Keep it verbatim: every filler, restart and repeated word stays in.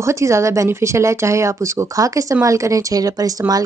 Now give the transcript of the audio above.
बहुत ही ज़्यादा बेनिफिशियल है, चाहे आप उसको खा के इस्तेमाल करें, चेहरे पर इस्तेमाल।